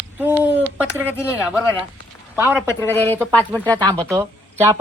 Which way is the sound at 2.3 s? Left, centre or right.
Centre.